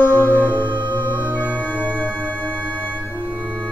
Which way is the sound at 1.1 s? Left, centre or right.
Left.